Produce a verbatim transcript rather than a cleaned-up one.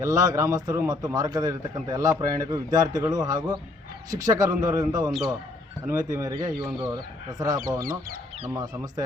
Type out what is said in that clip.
ಎಲ್ಲ ಗ್ರಾಮಸ್ಥರು ಮತ್ತು ಮಾರ್ಗದಲ್ಲಿರ್ತಕ್ಕಂಥ ಎಲ್ಲ ಪ್ರಯಾಣಿಕರು, ವಿದ್ಯಾರ್ಥಿಗಳು ಹಾಗೂ ಶಿಕ್ಷಕರೊಂದರಿಂದ ಒಂದು ಅನುಮತಿ ಮೇರೆಗೆ ಈ ಒಂದು ದಸರಾ ಹಬ್ಬವನ್ನು ನಮ್ಮ ಸಂಸ್ಥೆ.